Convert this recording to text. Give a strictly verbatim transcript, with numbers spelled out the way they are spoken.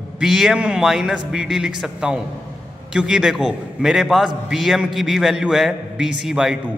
B M minus B D लिख सकता हूं, क्योंकि देखो मेरे पास बी एम की भी वैल्यू है B C by two.